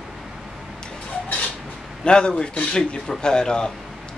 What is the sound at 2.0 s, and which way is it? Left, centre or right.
A man's voice, left.